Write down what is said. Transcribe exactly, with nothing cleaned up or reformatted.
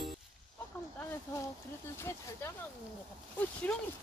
척박한 땅에서 그래도 꽤 잘 자라는 것 같아. 어, 지렁이.